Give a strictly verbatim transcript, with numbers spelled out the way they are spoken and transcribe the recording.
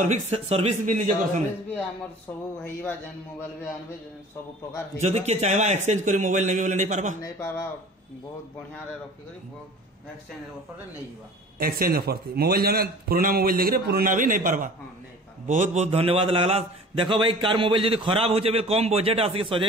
Service service ବି ନିଜେ କରସନ୍? Service ବି ଆମର ସବୁ ହେଇଯିବା। ଯେନ୍ ମୋବାଇଲ ବି ଆନବେ, ସବୁ ପ୍ରକାର। ଯଦି କିଏ ଚାହିଁବା ଏକ୍ସଚେଞ୍ଜ କରି ମୋବାଇଲ ନେବି ବୋଲେ ନେଇ ପାରବା? ନେଇ ପାରବା। ବହୁତ ବଢ଼ିଆରେ ରଖିକରି ବହୁତ ଏକ୍ସଚେଞ୍ଜ ଅଫରରେ ନେଇଯିବା। Exchange offer mobile ଜଣେ ପୁରୁଣା ମୋବାଇଲ ଦେଖିରେ ପୁରୁଣା ବି ନେଇ ପାରବା। ହଁ, ନେଇ ପାରବା। ବହୁତ ବହୁତ ଧନ୍ୟବାଦ ଲାଗଲା। ଦେଖ ଭାଇ, କାର ମୋବାଇଲ ଯଦି ଖରାପ ହଉଛେ ବେଲେ କମ ବଜେଟ ଆସିକି ସଜାଇ।